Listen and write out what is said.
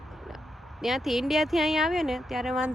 ત્યાંથી ઇન્ડિયાથી અહીંયા આવીએ ને ત્યારે વાંધો.